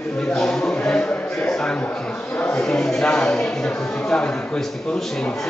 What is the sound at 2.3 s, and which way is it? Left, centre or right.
Speech, left.